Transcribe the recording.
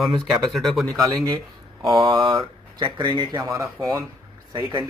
हम इस कैपेसिटर को निकालेंगे और चेक करेंगे कि हमारा फ़ोन सही कंडीशन।